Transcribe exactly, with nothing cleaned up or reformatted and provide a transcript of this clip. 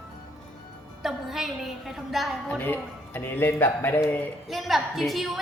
ตบมือให้เลยใครทำได้โคตร อันนี้ โหด อันนี้เล่นแบบไม่ได้ เล่นแบบชิวๆ.